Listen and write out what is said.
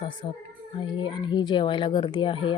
असं आहे आणि ही जेवायला गर्दी आहे.